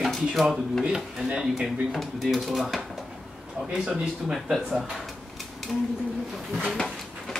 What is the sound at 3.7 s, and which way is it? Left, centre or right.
Speech, centre.